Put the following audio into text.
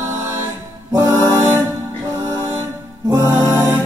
Why?